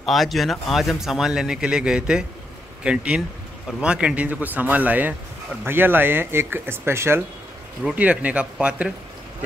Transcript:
आज जो है ना, आज हम सामान लेने के लिए गए थे कैंटीन, और वहाँ कैंटीन से कुछ सामान लाए हैं। और भैया लाए हैं एक स्पेशल रोटी रखने का पात्र।